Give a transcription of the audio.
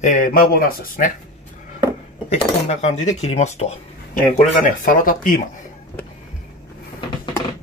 麻婆ナスですね。で、こんな感じで切りますと。これがね、サラダピーマン。